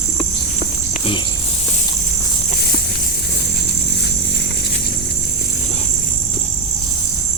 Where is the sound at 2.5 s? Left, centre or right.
Left.